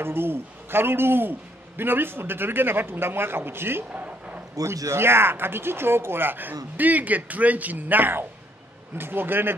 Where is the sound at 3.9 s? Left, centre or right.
Right.